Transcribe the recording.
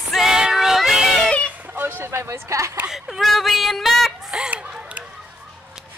And Ruby. Oh shit, my voice cracked. Ruby and Max.